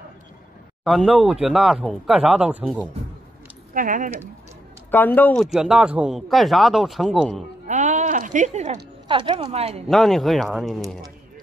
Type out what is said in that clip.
干豆腐卷大葱，干啥都成功。干啥都怎么？干豆腐卷大葱，干啥都成功。啊，还有这么卖的？那你喝啥呢？你？